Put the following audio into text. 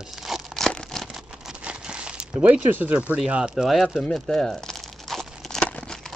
The waitresses are pretty hot, though. I have to admit that.